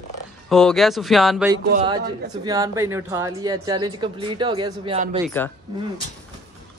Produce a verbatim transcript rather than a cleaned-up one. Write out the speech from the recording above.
हो गया सुफियान भाई को आज, सुफियान भाई ने उठा लिया, चैलेंज कंप्लीट हो गया सुफियान भाई का।